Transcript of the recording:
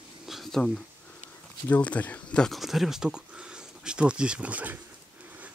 Странно. Где алтарь? Так, алтарь восток. Значит, вот здесь был алтарь.